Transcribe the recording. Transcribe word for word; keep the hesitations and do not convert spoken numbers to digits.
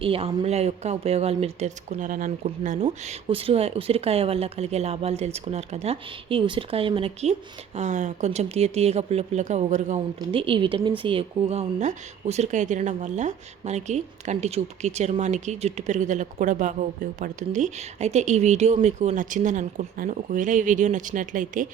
ఈ ఆమ్లా యొక్క ఉపయోగాలు మీరు తెలుసుకున్నారని అనుకుంటున్నాను. ఉసిరి ఉసిరికాయ వల్ల కలిగే లాభాలు తెలుసుకున్నారు కదా. ఈ ఉసిరికాయ మనకి కొంచెం తీయ తీయగా, పుల్ల పుల్లగా, ఒగరుగా ఉంటుంది. ఈ విటమిన్ సి ఎక్కువగా ఉన్న ఉసిరికాయ తినడం వల్ల మనకి కంటి చూపుకి, చర్మానికి, జుట్టు పెరుగుదలకు కూడా బాగా ఉపయోగపడుతుంది. అయితే ఈ వీడియో మీకు నచ్చిందని అనుకుంటున్నాను. ఒకవేళ ఈ వీడియో నచ్చినట్లయితే.